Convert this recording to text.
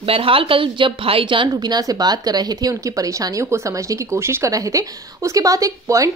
बहरहाल कल जब भाईजान रुबीना से बात कर रहे थे, उनकी परेशानियों को समझने की कोशिश कर रहे थे, उसके बाद एक पॉइंट।